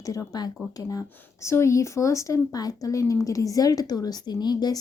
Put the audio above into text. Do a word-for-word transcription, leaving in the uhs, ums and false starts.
Pack, ಓಕೆನಾ? So ಈ first time ಪ್ಯಾಕಲ್ಲಿ ನಿಮಗೆ ರಿಸಲ್ಟ್ ತೋರಿಸ್ತೀನಿ ಗೈಸ್.